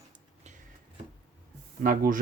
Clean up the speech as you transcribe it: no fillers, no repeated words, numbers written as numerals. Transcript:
Na górze.